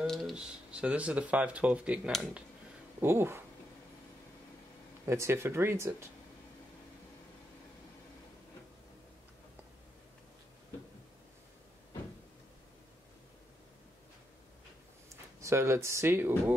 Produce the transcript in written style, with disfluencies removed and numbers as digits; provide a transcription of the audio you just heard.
So this is the 512 gig NAND. Ooh. Let's see if it reads it. So let's see. Ooh.